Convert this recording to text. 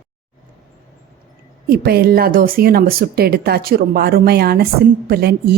இப்போ எல்லா தோசையும் நம்ம சுட்டு எடுத்தாச்சு. ரொம்ப அருமையான சிம்பிள் அண்ட்